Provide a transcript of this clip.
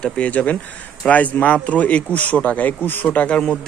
পেয়ে যাবেন। প্রাইস মাত্র 2100 টাকা। 2100 টাকার মধ্যে।